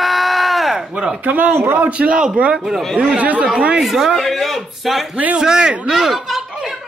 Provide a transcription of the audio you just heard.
What up? Come on, bro. Chill out, bro. What up, bro? It was just a prank, bro. Stop playing with me, Say, look.